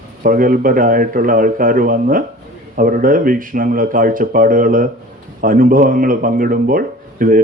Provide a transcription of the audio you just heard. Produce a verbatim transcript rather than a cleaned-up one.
പ്രഗത്ഭരായിട്ടുള്ള ആൾക്കാർ വന്ന് അവരുടെ വീക്ഷണങ്ങൾ, കാഴ്ചപ്പാടുകൾ, അനുഭവങ്ങൾ പങ്കിടുമ്പോൾ ഇത്.